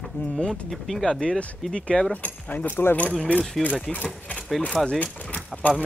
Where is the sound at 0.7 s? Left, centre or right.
Centre.